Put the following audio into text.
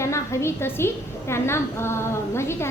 त्यांना हवी तशी त्यांना म्हणजे.